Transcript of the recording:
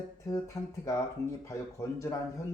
프로테스탄트가 독립하여 건전한.